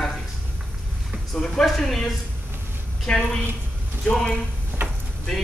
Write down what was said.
So the question is, can we join the